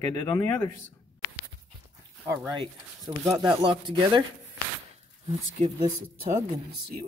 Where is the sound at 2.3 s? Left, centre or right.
Centre.